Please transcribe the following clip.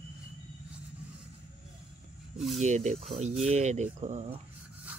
ये देखो, ये देखो।